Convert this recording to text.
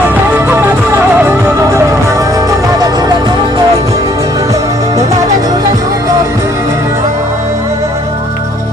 Por la dura.